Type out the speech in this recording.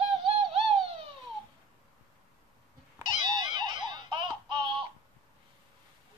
(no speech)